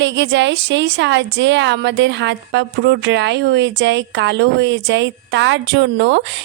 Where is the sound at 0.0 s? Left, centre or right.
Right.